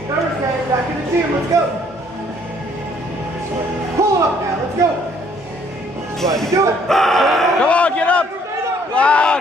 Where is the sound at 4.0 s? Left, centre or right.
Right.